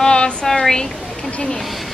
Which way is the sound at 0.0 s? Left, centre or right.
Left.